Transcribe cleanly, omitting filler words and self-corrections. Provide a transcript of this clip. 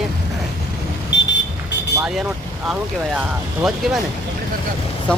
બારિયાનો આ શું કહેવાય, આ ધ્વજ કહેવાય ને?